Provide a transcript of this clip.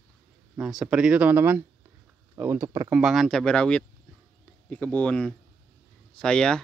Nah, seperti itu teman-teman untuk perkembangan cabai rawit di kebun saya.